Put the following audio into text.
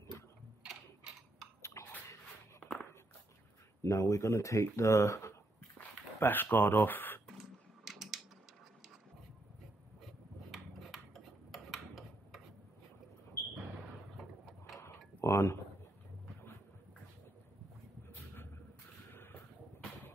Now we're going to take the bash guard off. One.